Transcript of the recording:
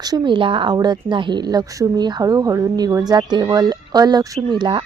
लक्ष्मीला आवडत नाही. लक्ष्मी हळूहळू निघून जाते व अलक्ष्मीला.